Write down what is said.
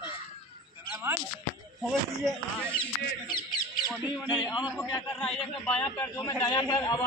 चलिए, अब आपको क्या करना है, एक में बायां पैर, दो में दायां पैर। अब।